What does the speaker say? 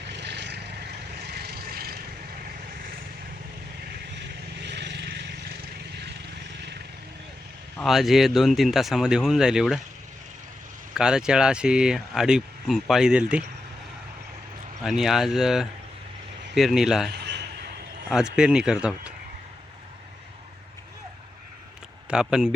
आज हे 2-3 तासामध्ये होऊन जाईल एवढं. कालच्या वेळा अशी आडी पाळी दिली ती आणि आज पेरणीला, आज पेरणी करत आहोत. तर आपण.